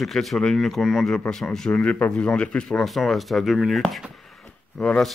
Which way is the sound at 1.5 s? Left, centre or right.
Centre.